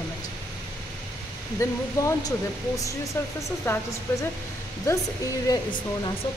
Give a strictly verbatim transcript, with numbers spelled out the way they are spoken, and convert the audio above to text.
Then move on to the posterior surfaces that is present. This area is known as a